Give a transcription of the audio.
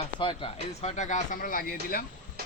ছয়টা, এই যে ছয়টা গাছ আমরা লাগিয়ে দিলাম।